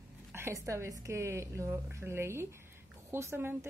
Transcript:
Esta vez que lo releí, justamente.